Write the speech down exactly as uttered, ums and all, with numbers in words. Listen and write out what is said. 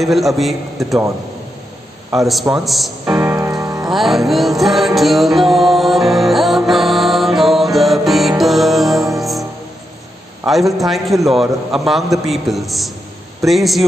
Will awake the dawn. Our response? I will thank you, Lord, among all the peoples. I will thank you, Lord, among the peoples. Praise you.